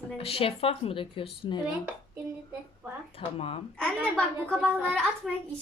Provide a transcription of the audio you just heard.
Şeffaf mı döküyorsun Ela? Evet, şimdi de var. Tamam. Anne bak, bu kapakları atmayak.